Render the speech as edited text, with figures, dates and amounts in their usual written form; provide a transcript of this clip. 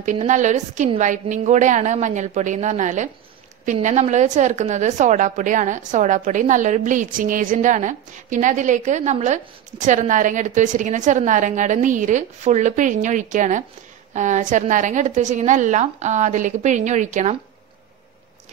പിന്നെ നല്ലൊരു skin whitening കൂടെയാണ് മഞ്ഞൾപ്പൊടി എന്ന് പറഞ്ഞാൽ. പിന്നെ നമ്മൾ ചേർക്കുന്നത് സോഡാപ്പൊടിയാണ്. സോഡാപ്പൊടി നല്ലൊരു ബ്ലീച്ചിങ് ഏജന്റ് ആണ്. പിന്നെ അതിലേക്ക് നമ്മൾ ചെറുനാരങ്ങ എടുത്തു വെച്ചിരിക്കുന്ന ചെറുനാരങ്ങയുടെ നീര് ഫുള്ള് പിഴിഞ്ഞൊഴിക്കുകയാണ്. ചെറുനാരങ്ങ എടുത്തു വെച്ചിരിക്കുന്ന എല്ലാം അതിലേക്ക് പിഴിഞ്ഞൊഴിക്കണം.